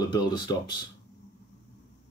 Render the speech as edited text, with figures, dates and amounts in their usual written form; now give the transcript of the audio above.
The builder stops.